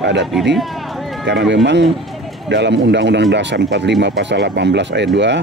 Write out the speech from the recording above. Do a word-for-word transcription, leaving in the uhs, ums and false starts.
Adat ini, karena memang dalam Undang-Undang Dasar empat puluh lima pasal delapan belas ayat dua.